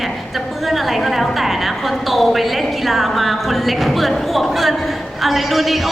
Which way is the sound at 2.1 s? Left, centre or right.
Centre.